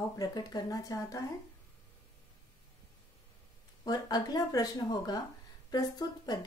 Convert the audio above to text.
प्रकट करना चाहता है? और अगला प्रश्न होगा, प्रस्तुत पद्य।